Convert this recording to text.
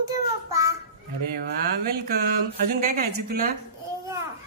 अरे वा, welcome. अजून काय खायचं तुला?